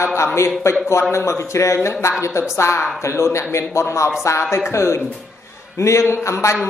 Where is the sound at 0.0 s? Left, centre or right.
Left.